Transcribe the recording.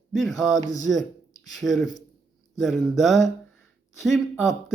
Bir hadisi şeriflerinde kim abdest